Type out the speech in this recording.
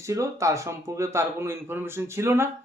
ছিল, তার সম্পর্কে তার কোনো ইনফরমেশন ছিল না।